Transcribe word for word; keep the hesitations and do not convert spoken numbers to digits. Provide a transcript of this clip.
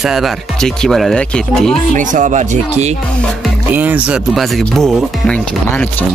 Salabar Jekki bo'ladi, ketdik. Birinchi Salabar Jekki. Eng zo'r bu bazaga bu, men uchun, men uchun.